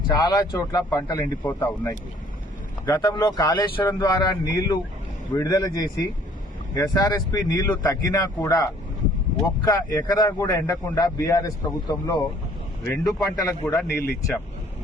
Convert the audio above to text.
చాలా చోట్ల పంటలు ఎండిపోతా ఉన్నాయి. గతంలో కాళేశ్వరం ద్వారా నీళ్లు విడుదల చేసి ఎస్ఆర్ఎస్పి నీళ్లు తగ్గినా కూడా ఒక్క ఎకరా కూడా ఎండకుండా బీఆర్ఎస్ ప్రభుత్వంలో రెండు పంటలకు కూడా నీళ్లు ఇచ్చాం.